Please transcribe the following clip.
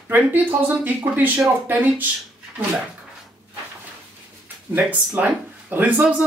20,000 equity share of 10 each, 2 lakh. Next line, reserves.